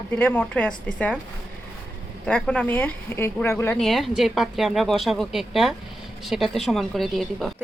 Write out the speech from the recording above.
দিলে মোট হয়ে আসতেছে। তো এখন আমি এই গুঁড়াগুলা নিয়ে যে পাত্রে আমরা বসাবো কেকটা সেটাতে সমান করে দিয়ে দিব। তো।